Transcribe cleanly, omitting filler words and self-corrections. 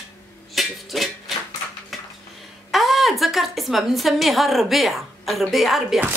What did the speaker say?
شفتوا؟ تذكرت اسمها، بنسميها الربيعه، الربيعه ربيعة.